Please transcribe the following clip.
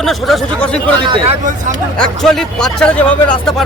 সোজাসুজি ক্রসিং করে দিতে। অ্যাকচুয়ালি বাচ্চারা যেভাবে রাস্তা পার।